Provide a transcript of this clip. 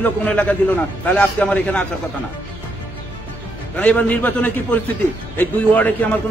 কোনো এলাকা দিল না, তাহলে আজকে আমার এখানে আসার কথা না। কারণ এবার নির্বাচনে কি পরিস্থিতি, এই দুই ওয়ার্ডে কি আমার কোনো